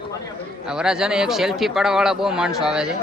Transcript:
આ વરાછાને એક સેલ્ફી પાડવાવાળા બહુ માણસો આવે છે.